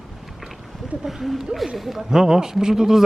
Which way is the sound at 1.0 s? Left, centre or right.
Centre.